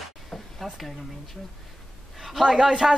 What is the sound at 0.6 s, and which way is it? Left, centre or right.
Speech, centre.